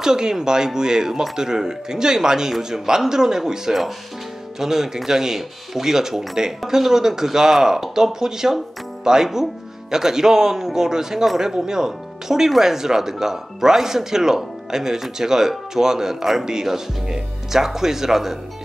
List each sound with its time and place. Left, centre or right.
0.0 s speech: centre